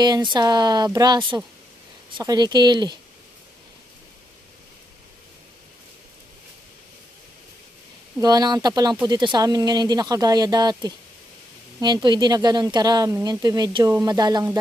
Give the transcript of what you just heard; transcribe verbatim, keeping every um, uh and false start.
Yan sa braso, sa kilikili. Gawa ng anta pa lang po dito sa amin ngayon, hindi nakagaya dati. Ngayon po hindi na ganun karami. Ngayon po medyo madalang.